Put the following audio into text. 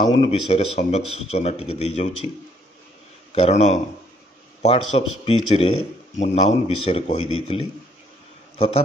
Noun ବିଷୟରେ ସମ୍ୟକ ସୂଚନା ଟିକେ ଦେଇଯାଉଛି, କାରଣ ପାର୍ଟସ୍ ଅଫ୍ ସ୍ପିଚ୍ରେ ମୁଁ ନାଉନ୍ ବିଷୟରେ କହିଦେଇଥିଲି। ତଥାପି।